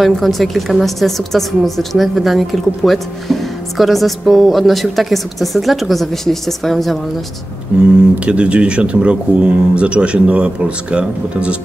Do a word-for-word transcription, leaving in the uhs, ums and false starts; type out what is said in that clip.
Swoim koncie kilkanaście sukcesów muzycznych, wydanie kilku płyt. Skoro zespół odnosił takie sukcesy, dlaczego zawiesiliście swoją działalność? Kiedy w dziewięćdziesiątym roku zaczęła się Nowa Polska, bo ten zespół